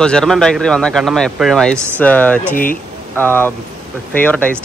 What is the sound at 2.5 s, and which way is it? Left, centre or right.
Speech, left.